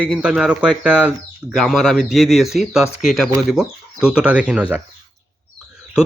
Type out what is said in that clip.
কিন্তু আমি আরো কয়েকটা গ্রামার আমি দিয়ে দিয়েছি, তো আজকে এটা বলে দিব। তো উত্তরটা দেখে নেওয়া যাক। তো।